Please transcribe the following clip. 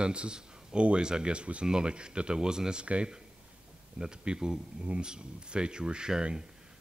Always, I guess, with the knowledge that there was an escape and that the people whose fate you were sharing